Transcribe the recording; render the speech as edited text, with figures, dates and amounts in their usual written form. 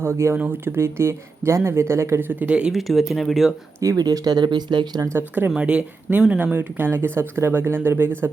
ಹೋಗಿ ಅವನ ಹುಚ್ಚು ಪ್ರೀತಿ ಜಾಹ್ನವಿಯ ತಲೆ ಕೆಡಿಸುತ್ತಿದೆ. ಇವಿಷ್ಟು ಇವತ್ತಿನ ವಿಡಿಯೋ. ಈ ವಿಡಿಯೋ ಇಷ್ಟ ಆದರೆ please like, share and subscribe ಮಾಡಿ. ನೀವು ನಮ್ಮ ಯೂಟ್ಯೂಬ್ ಚಾನಲ್ಗೆ ಸಬ್ಸ್ಕ್ರೈಬ್ ಆಗಿಲ್ಲ ಅಂದರೆ ಬೇಗ.